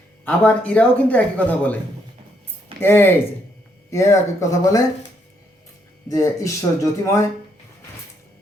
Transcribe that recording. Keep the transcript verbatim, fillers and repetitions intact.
আবার এরাও কিন্তু একই কথা বলে, এই যে এ একই কথা বলে যে ঈশ্বর জ্যোতির্ময়।